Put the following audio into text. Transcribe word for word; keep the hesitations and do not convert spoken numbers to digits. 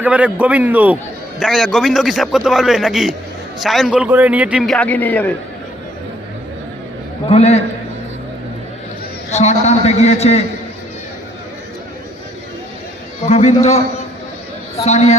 একেবারে গোবিন্দ। দেখা যাক গোবিন্দ কি সেভ করতে পারবে নাকি সায়ন গোল করে নিজের টিমকে আগিয়ে নিয়ে যাবে। গোলে শট টানতে গিয়েছে গোবিন্দ সানিয়া।